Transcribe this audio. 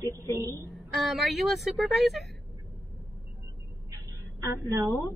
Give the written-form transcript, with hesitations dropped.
You today? Are you a supervisor? No.